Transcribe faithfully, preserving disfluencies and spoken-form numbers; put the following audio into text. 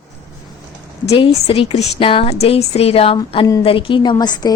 జై శ్రీకృష్ణ, జై శ్రీరామ్. అందరికీ నమస్తే.